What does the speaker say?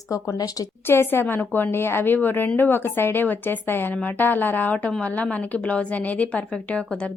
చేసుకోకుండా స్టిచ్ చేసామనుకోండి, అవి రెండు ఒక సైడే వచ్చేస్తాయి అనమాట. అలా రావటం వల్ల మనకి బ్లౌజ్ అనేది పర్ఫెక్ట్గా కుదరదు.